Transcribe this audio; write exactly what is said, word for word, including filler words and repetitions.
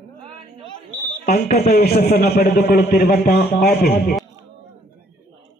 ಅಂಕದ ಯಶಸ್ಸನ್ನು ಪಡೆದುಕೊಳ್ಳುತ್ತಿರುವಂತಹ ಆದಿಲ್.